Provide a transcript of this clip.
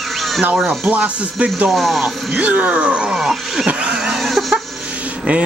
Now we're gonna blast this big door off. Yeah!